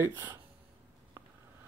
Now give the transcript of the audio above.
States.